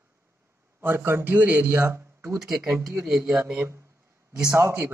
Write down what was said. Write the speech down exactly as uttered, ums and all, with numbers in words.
और contour area, tooth के contour area में घिसाव की।